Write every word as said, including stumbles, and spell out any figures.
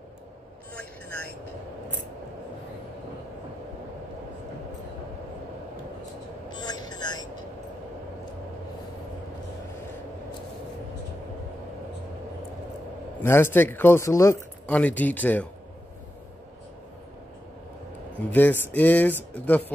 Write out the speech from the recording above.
Moissanite. Moissanite. Now let's take a closer look on the detail. This is the